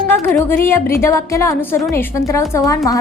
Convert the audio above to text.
घरोघरी या ब्रीदवाक्याला अनुसरून यशवंतराव चव्हाण.